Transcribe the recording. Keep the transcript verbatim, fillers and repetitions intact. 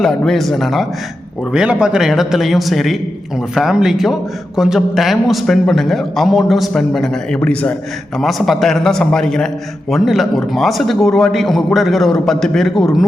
Advice என்னென்னா, ஒரு வேலை பார்க்குற இடத்துலையும் சரி, உங்கள் ஃபேமிலிக்கும் கொஞ்சம் டைமும் ஸ்பெண்ட் பண்ணுங்கள், அமௌண்ட்டும் ஸ்பெண்ட் பண்ணுங்கள். எப்படி சார், நான் மாதம் பத்தாயிரம் தான் சம்பாதிக்கிறேன். ஒன்றும் இல்லை, ஒரு மாதத்துக்கு ஒரு வாட்டி உங்கள் கூட இருக்கிற ஒரு பத்து பேருக்கு ஒரு.